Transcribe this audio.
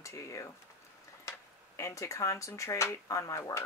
To you and to concentrate on my work.